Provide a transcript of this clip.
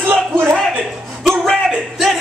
Luck would have it, the rabbit that